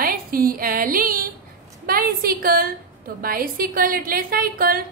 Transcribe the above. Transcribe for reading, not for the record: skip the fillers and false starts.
CLE, bicycle. તો bicycle એટલે cycle.